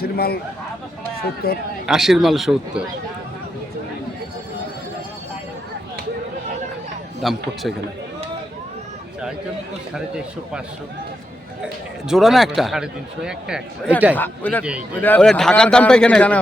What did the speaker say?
মাল 70। 80-র মাল 70 দাম করছে এখানে। চাইছেন তো 450, 500। জোড়া না একটা? 350 একটা একটা। এটাই। ওটা ঢাকার দামটা এখানে।